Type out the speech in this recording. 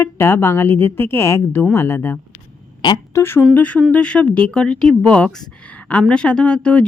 বাঙালিদের থেকে একদম আলাদা। এত সুন্দর সুন্দর সব ডেকোরেটিভ বক্স আমরা সাধারণত।